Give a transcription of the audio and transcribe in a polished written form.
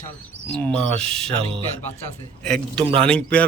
মাশাআল্লাহ, বাচ্চা আছে। একদম রানিং পেয়ার।